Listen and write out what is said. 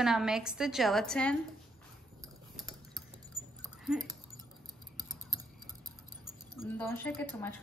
Gonna mix the gelatin. Don't shake it too much.